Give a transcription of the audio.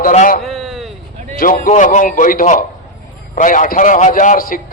দ্বারা যোগ্য এবং বৈধ প্রায় 18,000 শিক্ষক।